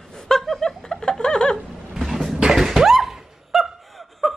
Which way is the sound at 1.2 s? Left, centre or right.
Centre.